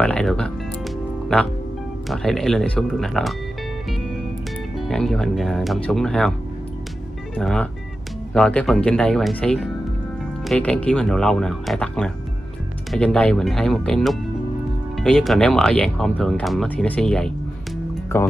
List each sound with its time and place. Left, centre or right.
0.0 s speech: centre
2.0 s speech: centre
4.7 s speech: centre
7.3 s speech: centre